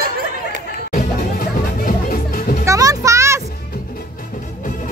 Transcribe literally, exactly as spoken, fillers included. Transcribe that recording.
Come on, fast.